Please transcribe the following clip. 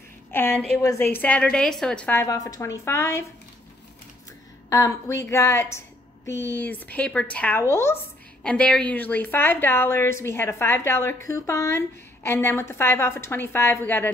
And it was a Saturday, so it's 5 off of 25. We got these paper towels, and they're usually $5. We had a $5 coupon, and then with the 5 off of 25, we got a